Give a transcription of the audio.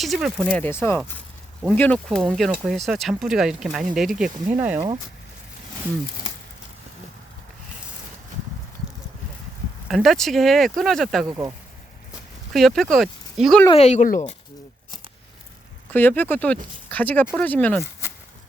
시집을 보내야 돼서 옮겨놓고 옮겨놓고 해서 잔뿌리가 이렇게 많이 내리게끔 해놔요. 안 다치게 해. 끊어졌다 그거. 그 옆에 거 이걸로 해, 이걸로. 그 옆에 거 또 가지가 부러지면은.